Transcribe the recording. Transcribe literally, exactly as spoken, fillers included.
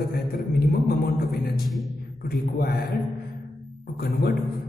काय तर minimum amount of energy to required to convert.